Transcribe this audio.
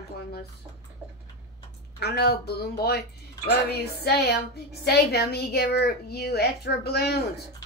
Pointless. I know, Balloon Boy. Whatever you say him, save him, he give you extra balloons.